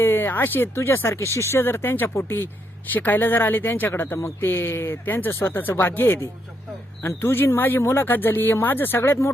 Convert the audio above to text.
असे तुझ्यासारखे शिष्य जर त्यांच्या पोटी शिकायला जर आले त्यांच्याकडं, तर मग ते त्यांचं स्वतःचं भाग्य आहे ते. आणि तुझी आणि माझी मुलाखत झाली, हे माझं सगळ्यात मोठं.